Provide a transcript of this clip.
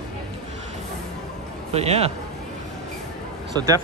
But yeah. So definitely.